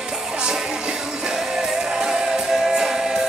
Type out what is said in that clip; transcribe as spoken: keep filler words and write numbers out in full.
I'll take you there.